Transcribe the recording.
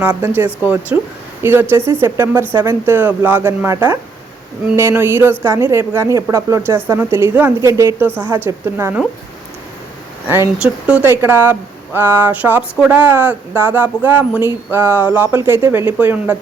అర్థం చేసుకోవచ్చు. ఇది వచ్చేసి September 7th vlog అనమాట. నేను ఈరోజు కానీ రేపు కానీ ఎప్పుడు అప్లోడ్ చేస్తానో తెలియదు, అందుకే డేట్తో సహా చెప్తున్నాను. అండ్ చుట్టూతో ఇక్కడ షాప్స్ కూడా దాదాపుగా లోపలికైతే వెళ్ళిపోయి.